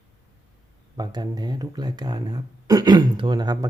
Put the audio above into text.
ประกันแท้ทุกรายการนะครับ โทษนะครับ